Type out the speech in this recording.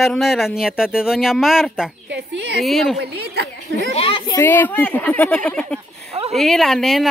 Una de las nietas de doña Marta. Que sí, es su abuelita. Sí. Y la nena.